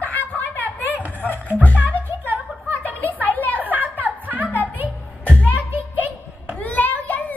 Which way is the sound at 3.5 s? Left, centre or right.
Right.